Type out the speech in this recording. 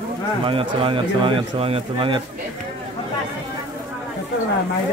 Semangat, semangat, semangat, semangat, semangat.